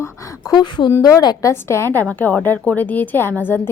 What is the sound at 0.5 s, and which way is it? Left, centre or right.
Speech, left.